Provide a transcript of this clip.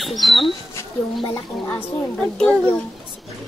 Si Ham, yung malaking aso, yung bulldog, yung.